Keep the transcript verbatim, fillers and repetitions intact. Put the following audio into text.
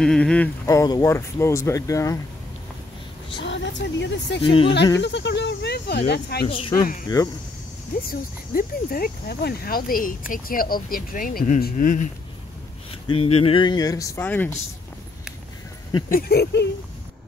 Mm-hmm. All the water flows back down. Oh, that's why the other section mm-hmm. like it looks like a little river. That's how it Yep, that's true. goes down. Yep. This was, they've been very clever on how they take care of their drainage. Mm-hmm. Engineering at its finest.